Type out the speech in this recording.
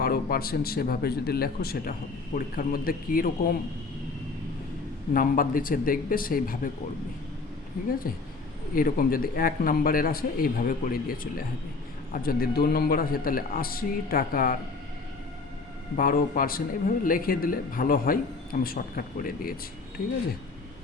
12% সেভাবে যদি লেখো সেটা হবে। পরীক্ষার মধ্যে কী রকম নাম্বার দিচ্ছে দেখবে, সেইভাবে করবে, ঠিক আছে? এরকম যদি 1 নাম্বারের আসে এইভাবে করে দিয়ে চলে হবে। আর যদি 2 নম্বর আসে তাহলে 80 টাকার 12% এইভাবে লিখে দিলে ভালো হয়। আমি শর্টকাট করে দিয়েছি, ঠিক আছে?